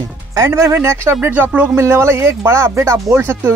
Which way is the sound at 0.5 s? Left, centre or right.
Right.